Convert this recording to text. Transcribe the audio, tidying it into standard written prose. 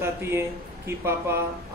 बताती हैं कि पापा,